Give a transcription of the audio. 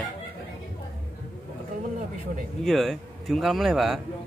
Temen lah pisone. Iya, diungkal meleh, Pak.